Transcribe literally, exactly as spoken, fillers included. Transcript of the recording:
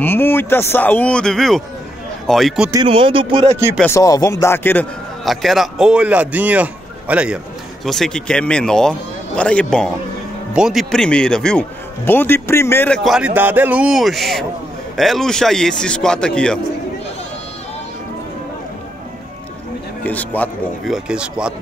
Muita saúde, viu? Ó, e continuando por aqui, pessoal, ó, vamos dar aquele, aquela olhadinha. Olha aí, ó. Se você que quer menor, agora aí é bom. Bom de primeira, viu? Bom de primeira qualidade, é luxo. É luxo aí, esses quatro aqui, ó. Aqueles quatro bons, viu? Aqueles quatro.